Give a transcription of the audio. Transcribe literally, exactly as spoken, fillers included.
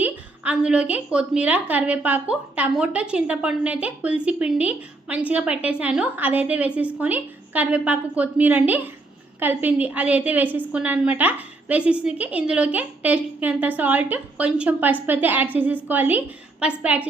అందులోకి కొత్తిమీర, కరివేపాకు, టమోటో, చింతపండునైతే పులిసి పిండి మంచిగా పెట్టేశాను. అదైతే వేసేసుకొని కరివేపాకు, కొత్తిమీర అండి కలిపింది అదైతే వేసేసుకున్నాను అనమాట. వేసేసి ఇందులోకి టేస్ట్కి అంత సాల్ట్, కొంచెం పసుపు అయితే యాడ్ చేసేసుకోవాలి. పసుపు యాడ్.